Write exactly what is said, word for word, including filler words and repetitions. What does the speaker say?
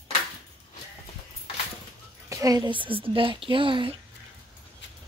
Okay, this is the backyard.